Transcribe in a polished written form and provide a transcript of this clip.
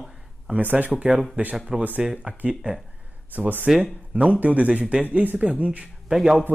A mensagem que eu quero deixar para você aqui é: se você não tem o desejo intenso, e aí se pergunte, pegue algo que